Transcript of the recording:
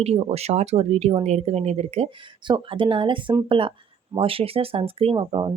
Shorts ஒரு video வந்து எடுக்க வேண்டியது இருக்குது. ஸோ அதனால் சிம்பிளாக மாய்ஸ்சரைசர், சன்ஸ்க்ரீன், அப்புறம் வந்து.